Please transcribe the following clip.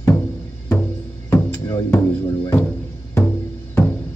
And all you do is run away.